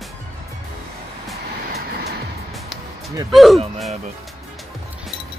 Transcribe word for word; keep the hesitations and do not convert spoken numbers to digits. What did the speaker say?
We have bits down there, but.